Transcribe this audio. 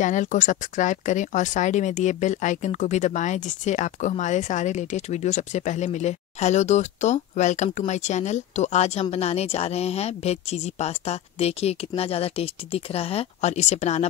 Channel को subscribe करें और साइड में दिए बेल आइकन को भी दबाएं, जिससे आपको हमारे सारे लेटेस्ट वीडियो सबसे पहले मिले। हेलो दोस्तों, welcome to my channel. तो आज हम बनाने जा रहे हैं भेज चीज़ी पास्ता। देखिए कितना ज़्यादा टेस्टी दिख रहा है और इसे बनाना।